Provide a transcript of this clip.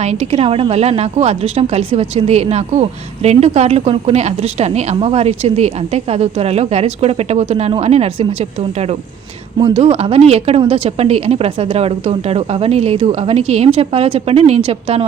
ఇంటికి రావడం వల్ల నాకు అదృష్టం కలిసి వచ్చింది. నాకు 2 కార్లు కొనుక్కునే అదృష్టాన్ని అమ్మవారిచ్చింది. అంతేకాదు త్వరలో గ్యారేజ్ కూడా పెట్టబోతున్నాను అని నరసింహ చెప్తూ ఉంటాడు. ముందు అవని ఎక్కడ ఉందో చెప్పండి అని ప్రసాదరావు అడుగుతూ ఉంటాడు. అవని లేదు, అవనికి ఏం చెప్పాలో చెప్పండి, నేను చెప్తాను.